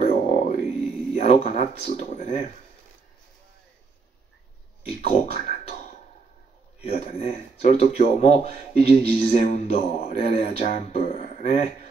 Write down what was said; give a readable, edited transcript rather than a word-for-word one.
れをやろうかなっつうとこでね、行こうかなというあたりね。それと今日も一日事前運動、レアレアジャンプ、ね。